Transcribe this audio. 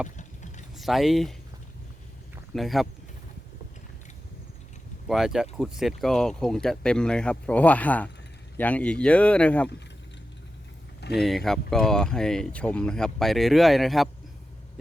ไซส์ นะครับ กว่าจะขุดเสร็จก็คงจะเต็มเลยครับ เพราะว่ายังอีกเยอะนะครับ นี่ครับก็ให้ชมนะครับไปเรื่อยๆนะครับ